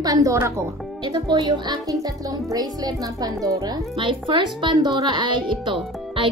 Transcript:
Pandora ko. Ito po yung aking tatlong bracelet na Pandora. My first Pandora ay ito. I